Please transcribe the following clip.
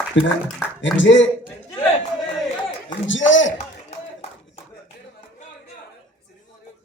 പിന്നെ NJ NJ.